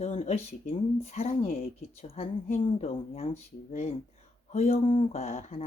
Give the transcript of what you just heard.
의식인 사랑에 기초한 행동 양식은 허용과 하나.